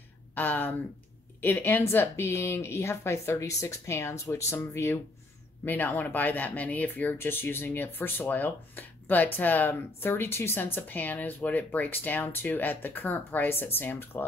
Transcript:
It ends up being, you have to buy 36 pans, which some of you may not want to buy that many if you're just using it for soil. But 32 cents a pan is what it breaks down to at the current price at Sam's Club.